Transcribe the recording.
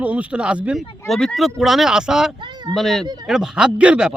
অনুষ্ঠানে আসবেন। পবিত্র কোরআনে আসা মানে এটা ভাগ্যের ব্যাপার।